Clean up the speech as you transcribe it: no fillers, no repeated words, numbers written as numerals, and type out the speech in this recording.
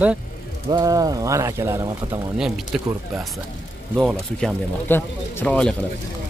Va mana akalarim, orqa tomonni ham bitta ko'rib qo'yasiz. Xudo xohlasa ukam demoqda. Chiroyli qilib.